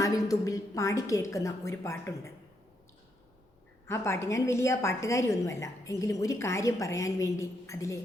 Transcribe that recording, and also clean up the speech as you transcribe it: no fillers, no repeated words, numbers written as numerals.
നാവിൻ തുമ്പിൽ പാടിക്കേൾക്കുന്ന ഒരു പാട്ടുണ്ട്. ആ പാട്ട് ഞാൻ വലിയ പാട്ടുകാരിയൊന്നുമല്ല, എങ്കിലും ഒരു കാര്യം പറയാൻ വേണ്ടി അതിലെ.